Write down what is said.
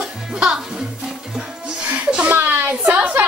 Come on,